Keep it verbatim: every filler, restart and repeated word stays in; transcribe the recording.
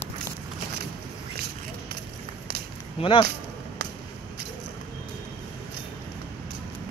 Muna.